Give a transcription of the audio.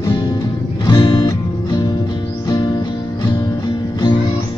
(no speech)